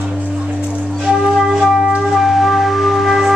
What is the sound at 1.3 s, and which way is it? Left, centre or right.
Music, centre.